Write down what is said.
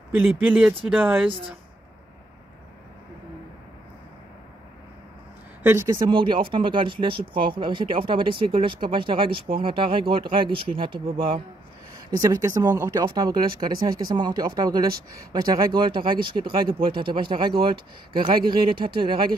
Billy Billy jetzt wieder heißt. Ja. Hätte ich gestern Morgen die Aufnahme gar nicht löschen brauchen, aber ich habe die Aufnahme deswegen gelöscht, weil ich da reingesprochen hatte, da reingeholt, reingeschrien hatte, Baba. Ja. Deswegen habe ich gestern Morgen auch die Aufnahme gelöscht gehabt. Deswegen habe ich gestern Morgen auch die Aufnahme gelöscht, weil ich da reingeholt, da reingeschrien, reingebrüllt hatte, weil ich da reingeholt, reingeredet hatte, da.